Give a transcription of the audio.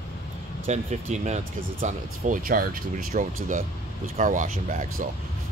10-15 minutes because it's fully charged because we just drove it to the car wash and back. So.